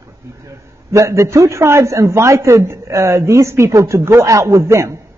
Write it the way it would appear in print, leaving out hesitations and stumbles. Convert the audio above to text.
The two tribes invited these people to go out with them.